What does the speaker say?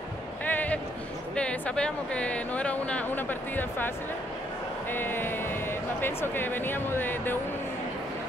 Sapevamo che non era una partita facile, ma penso che veniamo de un